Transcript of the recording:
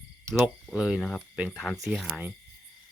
ลกเลยนะครับ เป็นฐานเสียหาย